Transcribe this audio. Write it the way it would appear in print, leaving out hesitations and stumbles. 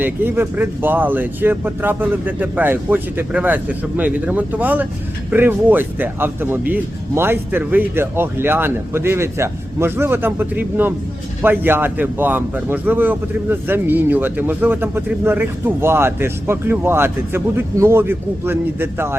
Який ви придбали, чи потрапили в ДТП і хочете привезти, щоб ми відремонтували, привозьте автомобіль, майстер вийде, огляне, подивиться, можливо, там потрібно паяти бампер, можливо, його потрібно замінювати, можливо, там потрібно рихтувати, шпаклювати, це будуть нові куплені деталі.